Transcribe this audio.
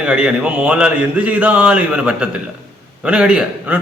കടിയാണ്. ഇവൻ മോഹൻലാൽ എന്ത് ചെയ്താലും ഇവന് പറ്റത്തില്ല. ഇവന് കടിയാ. ഇവന്.